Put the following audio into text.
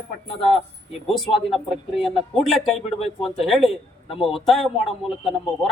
ಪಟ್ಟಣದ ಈ ಭೂಸ್ವಾಧೀನ ಪ್ರಕ್ರಿಯೆಯನ್ನ ಕೂಡಲೇ ಕೈ ಬಿಡಬೇಕು ಅಂತ ಹೇಳಿ ನಮ್ಮ ಒತ್ತಾಯ ಮಾಡೋ ಮೂಲಕ ನಮ್ಮ ಹೋರಾಟ.